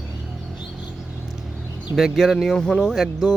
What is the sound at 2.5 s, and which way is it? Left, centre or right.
Speech, centre.